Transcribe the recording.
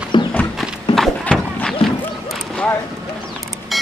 Bye.